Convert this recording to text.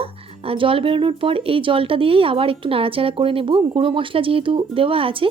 জল বেরোনোর পর এই জলটা দিয়েই আবার একটু নাড়াচাড়া করে নেব। গুঁড়ো মশলা যেহেতু দেওয়া আছে।